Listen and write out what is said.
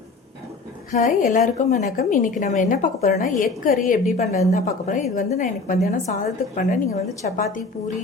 Hi எல்லாருக்கும் வணக்கம். இன்றைக்கி நம்ம என்ன பார்க்க போகிறோம்னா எக் கறி எப்படி பண்ணுறதுன்னு தான் பார்க்க போகிறோம். இது வந்து நான் எனக்கு மத்தியானம் சாதத்துக்கு பண்ணுறேன். நீங்கள் வந்து சப்பாத்தி, பூரி,